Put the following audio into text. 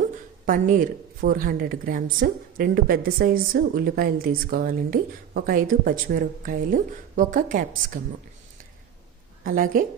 Paneer 400 grams, 2 పెద్ద size ఉల్లిపాయలు తీసుకోవాలండి, ఒక 5 పచ్చిమిరపకాయలు, ఒక క్యాప్సికమ్, అలాగే.